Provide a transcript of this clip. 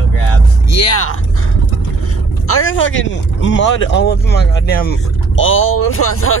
Grabs. Yeah. I got fucking mud all over my goddamn, all of my fucking.